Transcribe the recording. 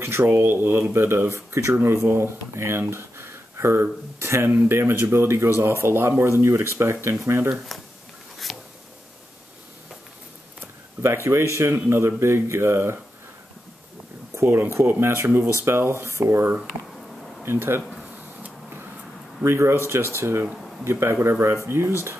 Control, a little bit of creature removal, and her 10 damage ability goes off a lot more than you would expect in Commander. Evacuation, another big quote-unquote mass removal spell for Intet. Regrowth, just to get back whatever I've used.